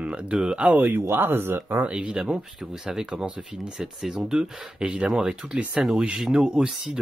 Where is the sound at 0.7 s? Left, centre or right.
Right.